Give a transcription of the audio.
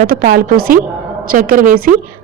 తర్వాత పాలు పోసి చక్కెర వేసి.